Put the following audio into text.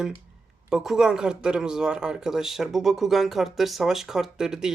Bakugan kartlarımız var arkadaşlar. Bu Bakugan kartları savaş kartları değil.